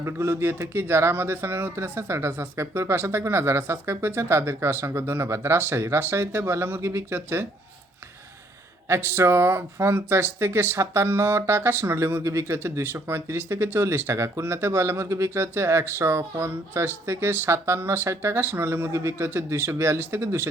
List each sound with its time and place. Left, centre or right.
0.0 s speech: right
8.9 s speech: right